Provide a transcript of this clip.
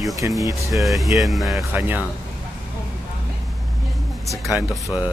You can eat here in Chania. It's a kind of a